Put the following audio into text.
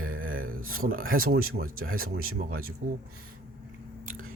해송을 심었죠. 해송을 심어가지고.